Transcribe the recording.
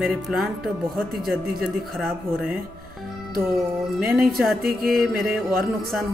मेरे प्लांट बहुत ही जल्दी जल्दी ख़राब हो रहे हैं, तो मैं नहीं चाहती कि मेरे और नुकसान।